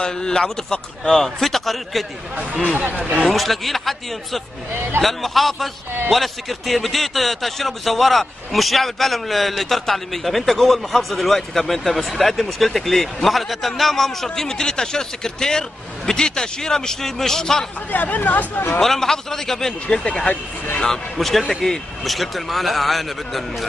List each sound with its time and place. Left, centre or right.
0.0 s a man's voice: centre
1.1 s a man's voice: centre
2.7 s speech: right
3.3 s a man's voice: centre
14.3 s a man's voice: centre
17.9 s speech: left
18.8 s a man's voice: centre
20.1 s a man's voice: left
21.2 s a man's voice: centre